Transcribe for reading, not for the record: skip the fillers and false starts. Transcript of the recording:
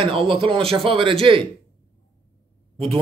Yəni Allah Teala ona şəfa verəcək. Bu.